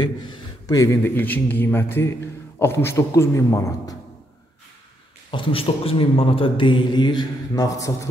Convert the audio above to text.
Bu evin də ilkin qiyməti 69 min manatdır. 69 min manata deyilir, nağd satılır.